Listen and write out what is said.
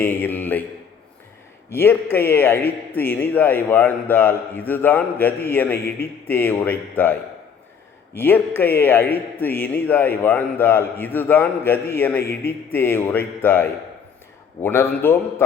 இல்லை. இயற்கையை அழித்து இனிதாய் வாழ்ந்தால் இதுதான் கதி என இடித்தே உரைத்தாய். இயற்கையை அழித்து இனிதாய் வாழ்ந்தால் இதுதான் கதி என இடித்தே உரைத்தாய். உணர்ந்தோம்.